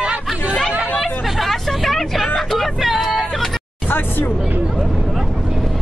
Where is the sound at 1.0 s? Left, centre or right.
Centre.